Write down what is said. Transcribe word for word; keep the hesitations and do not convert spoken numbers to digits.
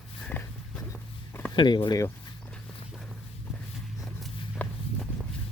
เร็วเร็ว